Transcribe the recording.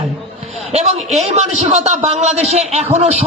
এবং এই মানসিকতা বাংলাদেশে এখনো।